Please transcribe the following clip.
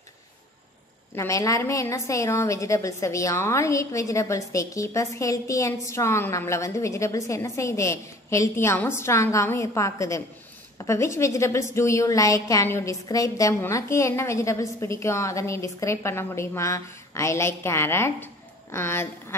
நம்ம எல்லாருமே என்ன செய்கிறோம்? வெஜிடபிள்ஸை. We all eat vegetables. They keep us healthy and strong. நம்மளை வந்து வெஜிடபிள்ஸ் என்ன செய்யுது? ஹெல்த்தியாகவும் ஸ்ட்ராங்காகவும் பார்க்குது. அப்போ which vegetables do you like? Can you describe them? உனக்கு என்ன வெஜிடபிள்ஸ் பிடிக்கும்? அதை நீ டிஸ்கிரைப் பண்ண முடியுமா? I like carrot.